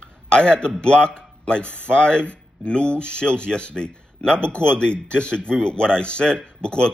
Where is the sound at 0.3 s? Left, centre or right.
Left.